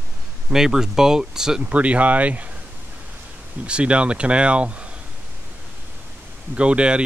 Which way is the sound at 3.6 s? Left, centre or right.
Centre.